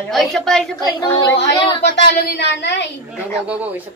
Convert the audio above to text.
Ay, isa pa, isa pa. Oh, ayaw patalo ni nanay. Go, go, go, go. Isa.